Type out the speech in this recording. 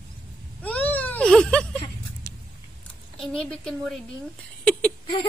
Ini bikin muriding.